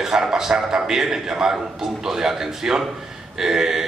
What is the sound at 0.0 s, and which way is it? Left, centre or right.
A man's voice, centre.